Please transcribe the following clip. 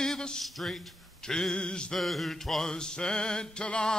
Straight, 'tis there 'twas said to lie.